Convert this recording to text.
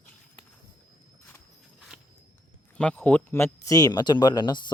มาขุดมาจิ้มเอาจนเบิดแล้วเนาะ